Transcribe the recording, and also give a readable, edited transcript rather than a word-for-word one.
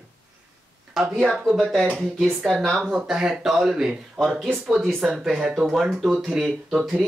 अभी आपको बताए थे कि इसका नाम होता है टॉलुइन, और किस पोजीशन पे है तो 1 2 3, तो 3।